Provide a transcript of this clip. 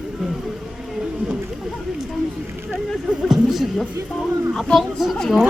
네. 정숙이요? 아, 뻥숙이요?